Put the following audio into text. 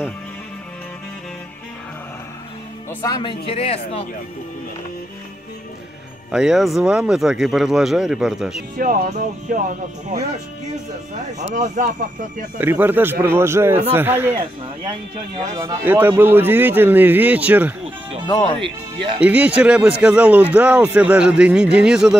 Но самое интересное. А я с вами так и продолжаю репортаж. Все, оно Оно запах тут это. Репортаж продолжается. Она полезна, я ничего не говорю. Она Это был удивительный вечер. Но И вечер, я бы сказал, удался даже Денису.